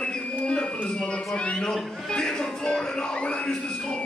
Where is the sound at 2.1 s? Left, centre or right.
Centre.